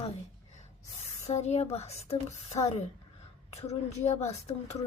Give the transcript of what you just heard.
Mavi. Sarıya bastım, sarı. Turuncuya bastım, turuncu.